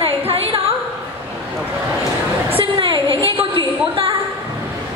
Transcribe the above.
Nàng thấy đó. Xin nàng hãy nghe câu chuyện của ta.